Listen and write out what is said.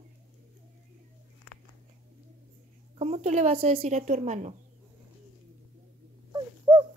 ¿Cómo tú le vas a decir a tu hermano?